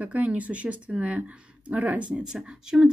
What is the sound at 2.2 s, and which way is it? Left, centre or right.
Speech, centre.